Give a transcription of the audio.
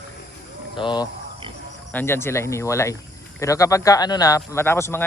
So, nandyan sila hinihiwalay. Pero kapag ka, ano na, matapos mga